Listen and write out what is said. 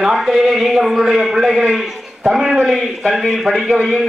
நாட்களிலே நீங்கள் உங்களுடைய பிள்ளைகளை தமிழ் வழி கல்வியில் படிக்க வையுங்கள்.